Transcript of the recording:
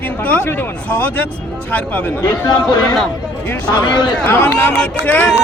কিন্তু সহজে ছাড় পাবে না। আমার নাম হচ্ছে।